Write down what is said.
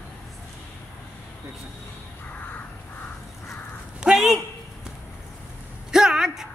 Hey! Hack!